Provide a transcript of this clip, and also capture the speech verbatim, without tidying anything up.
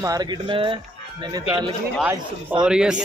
Market में नैनीताल की। आज और ये।